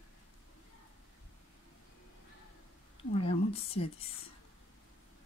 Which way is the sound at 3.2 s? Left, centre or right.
Centre.